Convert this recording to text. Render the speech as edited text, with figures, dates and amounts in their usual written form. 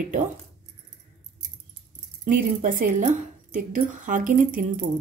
ಬಿಟ್ಟು ನೀರಿನ ಪಸೆ ಎಲ್ಲ ತೆಗೆದು ಹಾಗೆಯೇ ತಿನ್ಬೋದು.